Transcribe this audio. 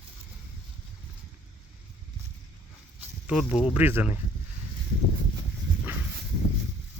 Тут був обрізаний.